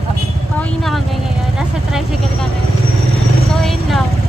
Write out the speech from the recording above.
Pauwi na kami ngayon. Nasa tricycle kami. So, ayun lang.